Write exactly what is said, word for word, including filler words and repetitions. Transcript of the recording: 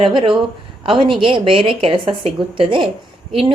ಅವನಿಗೆ ಬೇರೆ ಕೆಲಸ ಸಿಗುತ್ತದೆ. ಇನ್ನು.